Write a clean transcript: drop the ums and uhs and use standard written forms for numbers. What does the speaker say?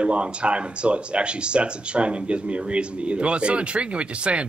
Long time until it actually sets a trend and gives me a reason to either. Well, it's so intriguing what you're saying.